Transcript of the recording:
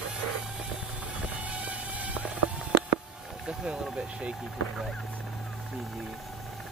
It's definitely a little bit shaky because of that CG.